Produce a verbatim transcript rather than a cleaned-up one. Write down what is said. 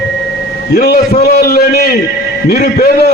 ఇళ్ల స్థలాలు లేని నిరుపేద.